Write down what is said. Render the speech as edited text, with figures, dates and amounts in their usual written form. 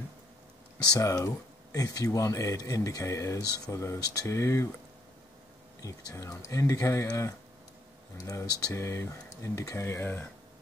So if you wanted indicators for those two, you can turn on indicator, and those two, indicator.